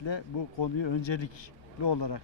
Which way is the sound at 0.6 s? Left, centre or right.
Left.